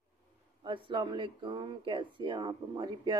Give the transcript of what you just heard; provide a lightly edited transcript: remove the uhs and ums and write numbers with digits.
अस्सलाम वालेकुम, कैसे हैं आप हमारी प्यारी।